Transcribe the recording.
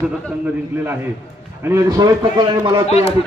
संघ जिंकलेला आहे आणि शोएब टक्कल आणि मला वाटतं या.